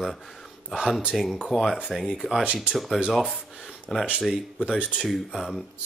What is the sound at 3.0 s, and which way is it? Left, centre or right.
Speech, centre.